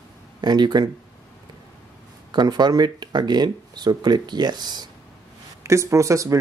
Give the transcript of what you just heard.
And you can confirm it again, so click yes. This process will